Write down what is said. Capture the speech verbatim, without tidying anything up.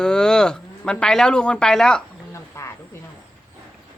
อ มันไปแล้วลูกมันไปแล้ว น้ำตาดูพี่น้อง